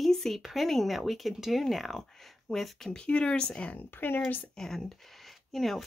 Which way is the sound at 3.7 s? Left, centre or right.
Left.